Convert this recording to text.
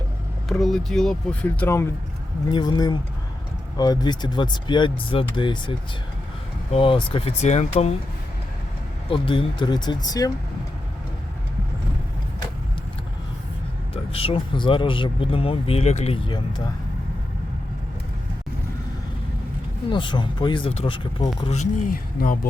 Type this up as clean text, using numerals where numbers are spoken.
Прилетіло по фільтрам днівним 225 за 10 з коефіцієнтом 1,37. Так що зараз вже будемо біля клієнта. Ну що, поїздив трошки по окружній на.